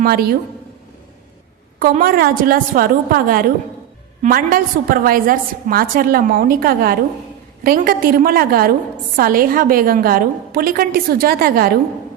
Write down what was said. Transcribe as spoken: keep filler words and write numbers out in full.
మరియు కొమర్రాజుల స్వరూప గారు, మండల్ సూపర్వైజర్స్ మాచర్ల మౌనిక గారు, రెంక తిరుమల గారు, సలేహా బేగం గారు, పులికంటి సుజాత గారు.